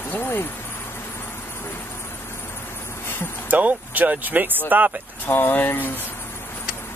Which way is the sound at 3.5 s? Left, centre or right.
Right.